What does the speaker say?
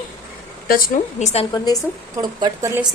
ટચનું નિશાન કરી દઈશું, થોડુંક કટ કરી લઈશું.